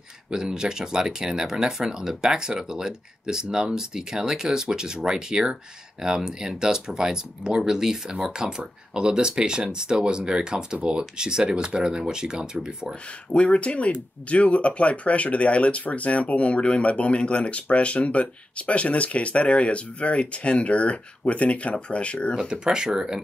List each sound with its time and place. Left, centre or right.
0.3 s speech: centre
13.3 s speech: left
22.5 s speech: centre